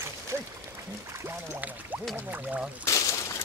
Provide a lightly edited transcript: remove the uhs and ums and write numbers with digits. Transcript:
Ja.